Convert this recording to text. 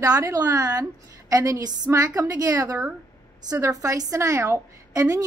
Dotted line, and then you smack them together so they're facing out, and then you